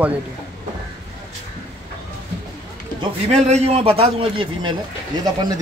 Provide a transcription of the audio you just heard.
Quality. जो female रहेगी वो मैं बता दूंगा कि ये फीमेल है। ये तो अपन ने।